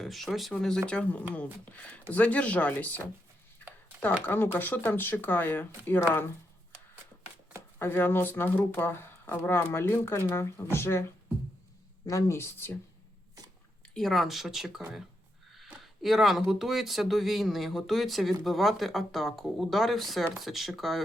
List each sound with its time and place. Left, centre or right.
0.0 s speech: centre
4.5 s speech: left
7.8 s speech: left
12.0 s speech: left
13.9 s speech: centre